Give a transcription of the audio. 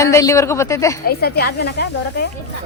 ಇಲ್ಲಿವರೆಗೂ ಬರ್ತೈತೆ. 5 ಸತಿ ಆದ್ಮೇನಕ ಗೌರಕಯ್ಯ.